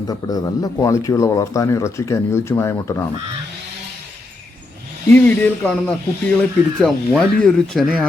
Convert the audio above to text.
ബന്ധപ്പെടുക. നല്ല ക്വാളിറ്റിയുള്ള വളർത്താനും ഇറച്ചിക്ക് അനുയോജ്യമായ മുട്ടനാണ്. ഈ വീഡിയോയിൽ കാണുന്ന കുട്ടികളെ പിരിച്ച വലിയൊരു ചെനയാ.